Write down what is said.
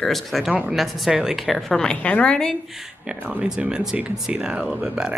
Because I don't necessarily care for my handwriting. Here, let me zoom in so you can see that a little bit better.